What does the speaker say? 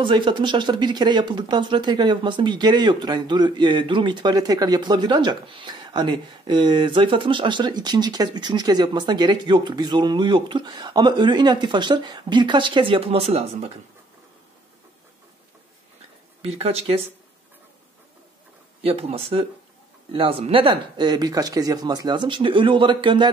Zayıflatılmış aşılar bir kere yapıldıktan sonra tekrar yapılmasının bir gereği yoktur. Hani durum itibariyle tekrar yapılabilir ancak hani zayıflatılmış aşıların ikinci kez, üçüncü kez yapılmasına gerek yoktur. Bir zorunluluğu yoktur. Ama ölü inaktif aşılar birkaç kez yapılması lazım bakın. Birkaç kez yapılması lazım. Neden birkaç kez yapılması lazım? Şimdi ölü olarak gönder.